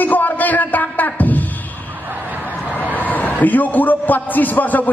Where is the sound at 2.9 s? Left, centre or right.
Left.